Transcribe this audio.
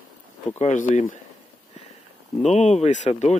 Показуємо новий садочок.